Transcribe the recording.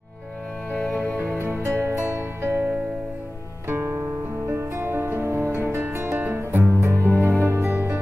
(no speech)